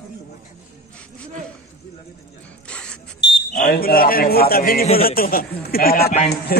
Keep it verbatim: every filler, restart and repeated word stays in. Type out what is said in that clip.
और इस तरह अपने खाते में पहला पॉइंट।